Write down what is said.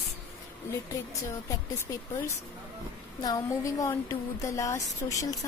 Literature practice papers. Now moving on to the last social